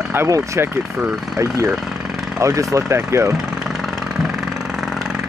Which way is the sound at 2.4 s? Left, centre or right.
Right.